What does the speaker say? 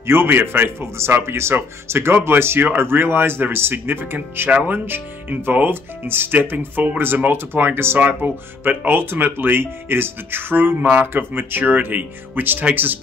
You'll be a faithful disciple yourself. So God bless you. I realize there is significant challenge involved in stepping forward as a multiplying disciple, but ultimately it is the true mark of maturity, which takes us